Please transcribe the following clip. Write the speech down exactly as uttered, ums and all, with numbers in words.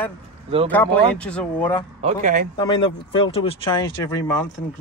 A little bit more? Couple of inches of water. Okay. I mean, the filter was changed every month and.